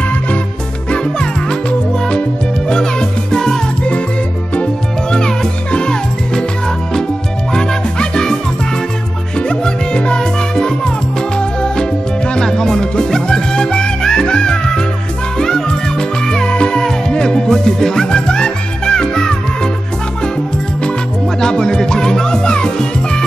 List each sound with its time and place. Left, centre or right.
2.7 s music: centre
5.1 s music: left
7.5 s music: centre
9.5 s music: left
21.4 s music: centre